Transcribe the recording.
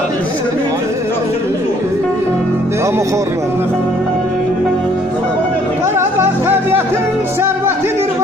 Hamı xorla. Qarabağ təbiətin sərvətidir.